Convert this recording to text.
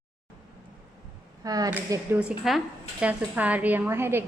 ค่ะเด็กๆดูสิคะอาจารย์สุภาเรียงไว้ให้เด็ก